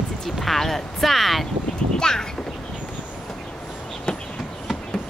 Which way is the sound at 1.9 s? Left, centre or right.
Centre.